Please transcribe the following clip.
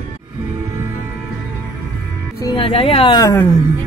Singajaya.